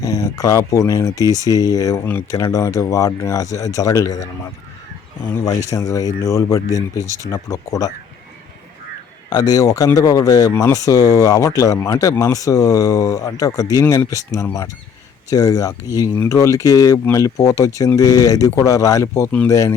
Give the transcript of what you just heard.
Crop నేను తీసి తినడం అయితే వాడడం జరగలేదన్నమాట. వయసు ఇన్ని రోజులు బట్టి దీన్ని పెంచుతున్నప్పుడు కూడా అది ఒకందుకు ఒకటి మనసు అవ్వట్లేదు. అంటే మనసు అంటే ఒక దీనికి అనిపిస్తుంది అనమాట. ఈ ఇన్ని రోజులకి మళ్ళీ పూత వచ్చింది, అది కూడా రాలిపోతుంది అని.